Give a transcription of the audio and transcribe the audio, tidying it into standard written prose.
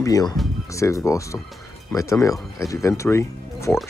Ó, que vocês gostam. Mas também, ó, Adventure Force.